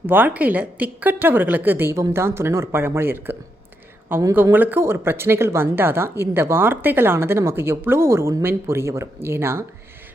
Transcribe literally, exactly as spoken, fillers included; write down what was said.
வாழ்க்கையில் திக்கற்றவர்களுக்கு தெய்வம்தான் துணைன்னு ஒரு பழமொழி இருக்குது. அவங்கவுங்களுக்கு ஒரு பிரச்சனைகள் வந்தால் தான் இந்த வார்த்தைகளானது நமக்கு எவ்வளோ ஒரு உண்மைன்னு புரிய வரும். ஏன்னா